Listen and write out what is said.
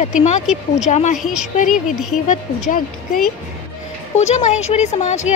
प्रतिमा की पूजा माहेश्वरी विधिवत पूजा की गई। पूजा माहेश्वरी समाज के।